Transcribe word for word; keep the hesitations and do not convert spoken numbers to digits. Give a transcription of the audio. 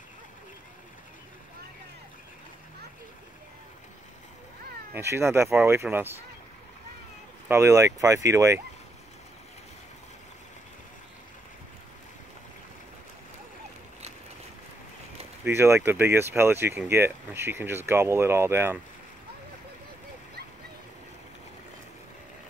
And she's not that far away from us. Probably like five feet away. These are like the biggest pellets you can get, and she can just gobble it all down.